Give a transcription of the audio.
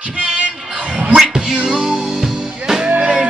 Can't quit you.